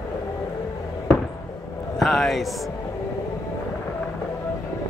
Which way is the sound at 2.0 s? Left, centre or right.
Centre.